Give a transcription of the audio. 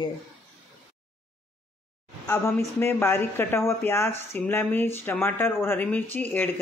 अब हम इसमें बारीक कटा हुआ प्याज, शिमला मिर्च, टमाटर और हरी मिर्ची ऐड।